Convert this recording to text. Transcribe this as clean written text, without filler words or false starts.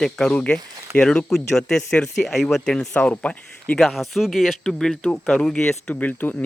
ಕರುಗೆ ಎರಡಕ್ಕೂ ಜೊತೆ ಸೇರಿಸಿ 58,000 ರೂಪಾಯಿ. ಈಗ ಹಸುಗೆ ಎಷ್ಟು ಬೀಳ್ತು, ಕರುಗೆ ಎಷ್ಟು ಬೀಳ್ತು?